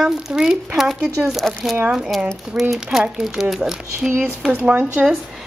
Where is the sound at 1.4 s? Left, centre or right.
Centre.